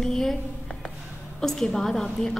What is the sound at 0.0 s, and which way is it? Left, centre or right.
Speech, centre.